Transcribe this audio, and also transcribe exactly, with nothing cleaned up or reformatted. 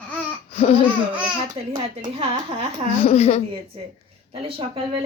হাততালি হাততালি, হা হা হা করে দিয়েছে। তাহলে সকালবেলা।